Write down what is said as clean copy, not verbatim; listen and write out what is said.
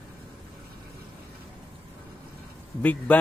Big